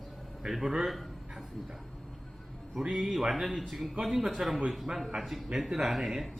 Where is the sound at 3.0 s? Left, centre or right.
Centre.